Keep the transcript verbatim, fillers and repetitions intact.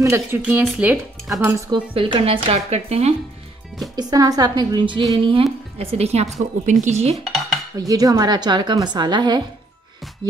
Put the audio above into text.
में लग चुकी हैं स्लेट। अब हम इसको फिल करना स्टार्ट करते हैं। देखिए इस तरह से आपने ग्रीन चिली लेनी है। ऐसे देखिए आप इसको ओपन कीजिए और ये जो हमारा अचार का मसाला है। ये।